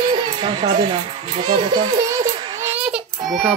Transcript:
Sang sa de na, boka boka. Boka.